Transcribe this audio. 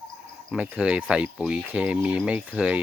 ไม่เคยใส่ปุ๋ยเคมีไม่เคย